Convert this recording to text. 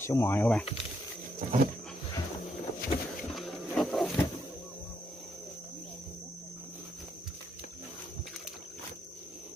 Xuống mồi các bạn.